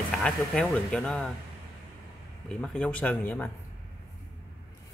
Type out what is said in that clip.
Xả khéo khéo đừng cho nó bị mất cái dấu sơn vậy mà anh.